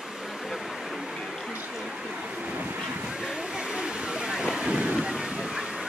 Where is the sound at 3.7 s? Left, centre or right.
Right.